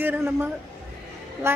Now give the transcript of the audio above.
Good in the mug.